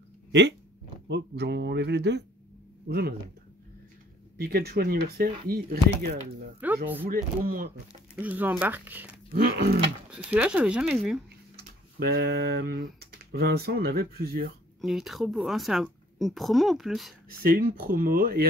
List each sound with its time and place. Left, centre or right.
0.3 s speech: right
4.4 s speech: right
6.6 s speech: centre
7.1 s speech: right
8.2 s speech: centre
9.3 s speech: right
10.1 s a woman's voice: centre
12.0 s speech: right
14.8 s a woman's voice: centre
17.4 s speech: right